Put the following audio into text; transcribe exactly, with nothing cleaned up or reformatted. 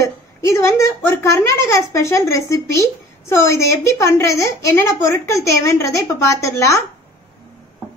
இது வந்து ஒரு கர்நாடகா special recipe. So இதை எப்படி பண்றது, என்னென்ன பொருட்கள் தேவைன்றதை இப்ப பாத்துடலாம்.